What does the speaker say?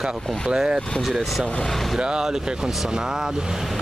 Carro completo, com direção hidráulica, ar-condicionado.